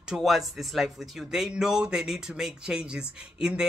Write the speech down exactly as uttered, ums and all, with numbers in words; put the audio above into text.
towards this life with you. They know they need to make changes in their